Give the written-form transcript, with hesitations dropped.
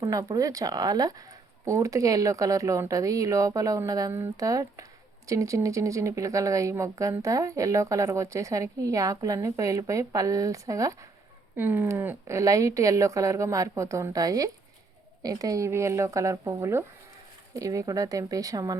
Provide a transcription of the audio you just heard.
ఉన్నప్పుడు చాలా పూర్తిగా ఎల్లో కలర్లో ఉంటుంది. ఈ లోపల ఉన్నదంతా చిన్ని చిన్ని చిన్ని చిన్ని పిలకలుగా ఈ మొగ్గంతా ఎల్లో కలర్గా వచ్చేసరికి ఈ ఆకులన్నీ పేలిపోయి పల్సగా లైట్ ఎల్లో కలర్గా మారిపోతూ ఉంటాయి. అయితే ఇవి ఎల్లో కలర్ పువ్వులు, ఇవి కూడా తెంపేసాము.